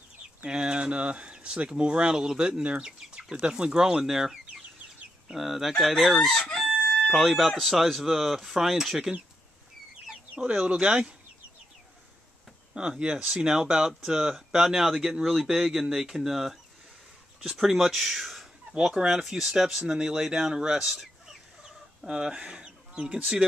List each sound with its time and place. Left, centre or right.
0.5 s speech: right
2.6 s speech: right; by 9.1 s centre
10.3 s speech: right
12.7 s speech: right; by 18.5 s centre
18.7 s speech: centre
19.2 s speech: centre
20.8 s fowl: centre
22.0 s speech: right